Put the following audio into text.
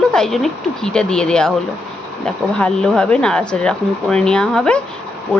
তাই জন্য একটু ঘিটা দিয়ে দেওয়া হলো। দেখো ভালোভাবে নাড়াচাড়া এরকম করে নেওয়া হবে। করে।